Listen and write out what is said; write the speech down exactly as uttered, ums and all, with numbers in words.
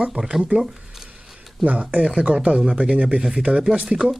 Por ejemplo. Nada, he recortado una pequeña piececita de plástico.